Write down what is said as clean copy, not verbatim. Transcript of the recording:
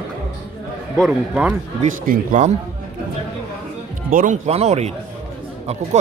Borunk van, viszkink van. Borunk van, Ori? Akkor.